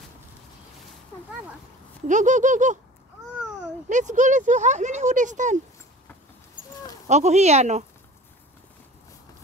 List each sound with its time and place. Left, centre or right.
2.0 s speech: right
3.9 s speech: right
7.1 s speech: right